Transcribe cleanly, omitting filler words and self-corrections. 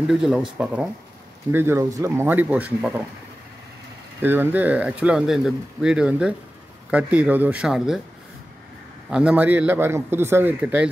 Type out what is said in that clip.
Individual house பார்க்குறோம். Individual ஹவுஸில் மாடி போர்ஷன் பார்க்குறோம். இது வந்து ஆக்சுவலாக வந்து இந்த வீடு வந்து கட்டி 20 வருஷம் ஆகுது. அந்த மாதிரியே இல்லை பாருங்கள், புதுசாகவே இருக்குது. டைல்ஸ்.